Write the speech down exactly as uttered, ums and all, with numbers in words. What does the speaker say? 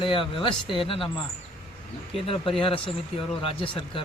ಒಳ್ಳೆಯ ವ್ಯವಸ್ಥೆಯನ್ನು ನಮ್ಮ ಕೇಂದ್ರ ಪರಿಹಾರ ಸಮಿತಿಯವರು, ರಾಜ್ಯ ಸರ್ಕಾರ.